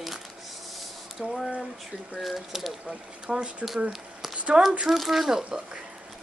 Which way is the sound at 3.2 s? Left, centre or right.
Right.